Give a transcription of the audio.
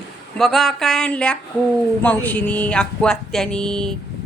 बघा काय आणले अक्कू मावशीनी, अक्कू आत्यानी.